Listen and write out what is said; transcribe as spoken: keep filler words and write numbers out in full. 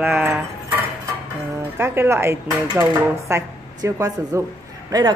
Là uh, các cái loại dầu sạch chưa qua sử dụng. Đây là.